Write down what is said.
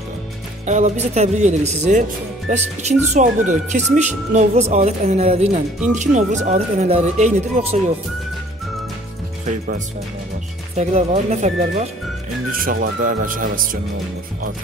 Əla, biz də təbrik edirik sizi. Bəs ikinci sual budur. Keçmiş Novruz adət-ənənələri ilə indiki Novruz adət-ənənələri eynidir yoxsa yox? Xeyr, bəzi fərqlər var. Fərqlər var. Nə fərqlər var? İndi uşaqlarda əvvəlki həvəs görmək olmur. Adət.